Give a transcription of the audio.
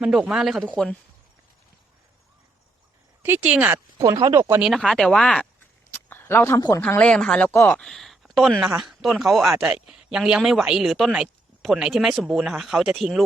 มันดกมากเลยค่ะทุกคน ที่จริงอ่ะ ผลเขาดกกว่านี้นะคะ แต่ว่า เราทำผลครั้งแรกนะคะ แล้วก็ ต้นนะคะ ต้นเขาอาจจะยังเลี้ยงไม่ไหวหรือต้นไหนผลไหนที่ไม่สมบูรณ์นะคะ เขาจะทิ้งลูก